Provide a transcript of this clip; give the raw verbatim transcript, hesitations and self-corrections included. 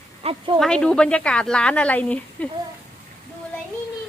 อ่ะโชว์ มาให้ดูบรรยากาศร้านอะไรนี่ เออดูเลยนี่นี่